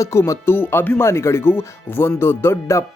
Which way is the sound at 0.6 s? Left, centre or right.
Left.